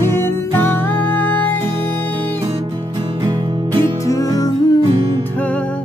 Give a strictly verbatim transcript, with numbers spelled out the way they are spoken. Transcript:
ไหน คิดถึงเธอ